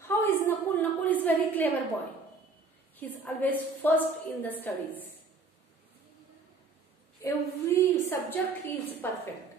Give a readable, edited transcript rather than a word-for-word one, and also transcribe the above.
How is Nakul? Nakul is very clever boy. He is always first in the studies. Every subject he is perfect.